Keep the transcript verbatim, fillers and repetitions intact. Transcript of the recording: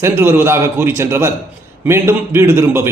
சென்று வருவதாக கூறி சென்றவர் மீண்டும் வீடு திரும்பவில்லை.